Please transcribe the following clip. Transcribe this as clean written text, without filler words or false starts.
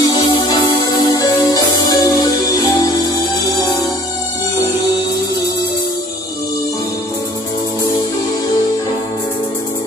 (no speech)